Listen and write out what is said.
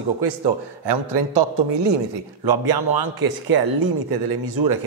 Questo è un 38 mm, lo abbiamo anche che è al limite delle misure che